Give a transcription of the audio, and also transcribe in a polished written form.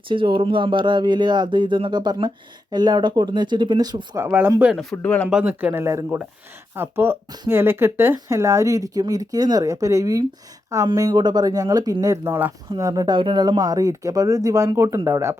ചോറും സാമ്പാർ, അവിയൽ, അത് ഇതെന്നൊക്കെ പറഞ്ഞ് എല്ലാം അവിടെ കൊടുന്ന് വെച്ചിട്ട് പിന്നെ വിളമ്പുകയാണ്, ഫുഡ് വിളമ്പാൻ നിൽക്കുകയാണ് എല്ലാവരും കൂടെ. അപ്പോൾ ഇലക്കിട്ട് എല്ലാവരും ഇരിക്കുകയെന്ന് പറയും. അപ്പോൾ രവിയും അമ്മയും കൂടെ പറയും ഞങ്ങൾ പിന്നെ ഇരുന്നോളാം എന്ന് പറഞ്ഞിട്ട് അവർ രണ്ടാളും മാറിയിരിക്കും. അപ്പോൾ ഒരു ദിവാൻ കോട്ടുണ്ട് അവിടെ. അപ്പോൾ.